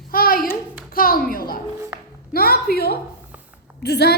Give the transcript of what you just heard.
Hayır, kalmıyorlar. Ne yapıyor? Düzenli.